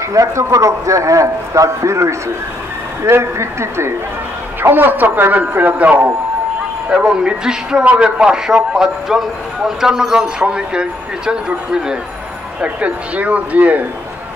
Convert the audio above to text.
শনাক্ত করুক যে হ্যাঁ তার বিল হয়েছে, এর ভিত্তিতে সমস্ত পেমেন্ট করে দেওয়া হোক এবং নির্দিষ্টভাবে 505 জন 55 জন শ্রমিকের কিচেন জুট মিলে একটা জিও দিয়ে।